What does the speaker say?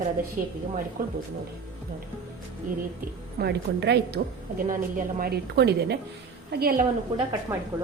ಥರದ ಶೇಪಿಗೆ ಮಾಡಿಕೊಳ್ಬೋದು. ನೋಡಿ ನೋಡಿ, ಈ ರೀತಿ ಮಾಡಿಕೊಂಡ್ರೆ ಆಯಿತು. ಹಾಗೆ ನಾನು ಇಲ್ಲಿ ಎಲ್ಲ ಮಾಡಿ ಇಟ್ಕೊಂಡಿದ್ದೇನೆ. ಹಾಗೆ ಎಲ್ಲವನ್ನು ಕೂಡ ಕಟ್ ಮಾಡಿಕೊಳ್ಳುವ.